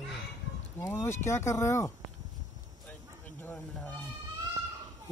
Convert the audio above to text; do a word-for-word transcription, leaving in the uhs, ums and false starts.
मोहम्मद क्या कर रहे हो? जोड़ मिला रहा हूँ।